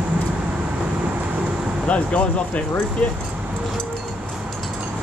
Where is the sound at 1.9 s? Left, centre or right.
Left.